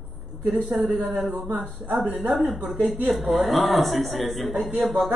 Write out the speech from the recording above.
¿Querés agregar algo más? Hablen, hablen porque hay tiempo, ¿eh? Ah, sí, hay tiempo. Hay tiempo. Acá.